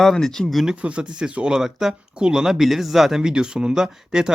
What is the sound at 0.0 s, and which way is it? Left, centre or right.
Speech, centre.